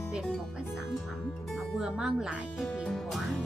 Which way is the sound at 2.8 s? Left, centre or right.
Centre.